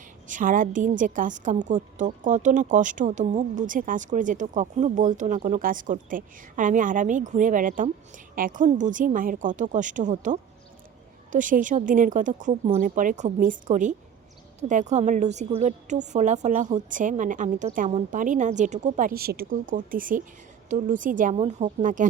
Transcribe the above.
সারা দিন যে কাজকাম করতো, কত না কষ্ট হতো, মুখ বুঝে কাজ করে যেত, কখনো বলতো না কোনো কাজ করতে। আর আমি আরামেই ঘুরে বেড়াতাম। এখন বুঝি মায়ের কত কষ্ট হতো। তো সেই সব দিনের কথা খুব মনে পড়ে, খুব মিস করি। তো দেখো আমার লুচিগুলো একটু ফোলা ফোলা হচ্ছে, মানে আমি তো তেমন পারি না, যেটুকু পারি সেটুকুই করতেছি। তো লুচি যেমন হোক না কেন।